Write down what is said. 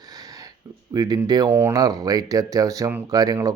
വീടിന്റെ owner rate അത്യാവശ്യം കാര്യങ്ങളൊക്കെ.